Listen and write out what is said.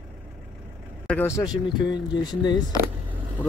Arkadaşlar şimdi köyün girişindeyiz.